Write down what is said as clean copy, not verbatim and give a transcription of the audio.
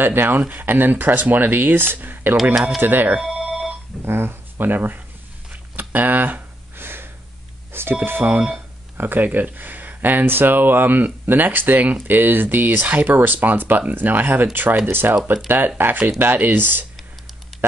That down and then press one of these, it'll remap it to there. Whatever. Stupid phone. Okay, good. And so the next thing is these hyper response buttons. Now I haven't tried this out, but that is.